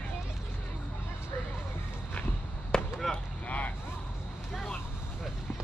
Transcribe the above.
Good up. 9. 2-1.